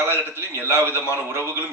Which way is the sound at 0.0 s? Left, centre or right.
Right.